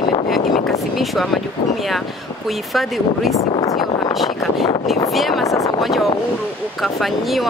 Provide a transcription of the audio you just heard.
Imekasimishwa majukumu ya kuhifadhi urithi usiohamishika. Ni vyema sasa uwanja wa Uhuru ukafanyiwa.